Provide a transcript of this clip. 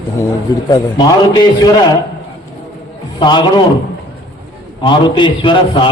Maruteshwara Saganur, Maruteshwara.